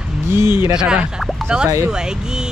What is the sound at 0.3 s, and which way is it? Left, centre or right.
Speech, right.